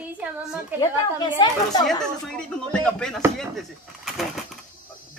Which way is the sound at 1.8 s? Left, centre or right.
Centre.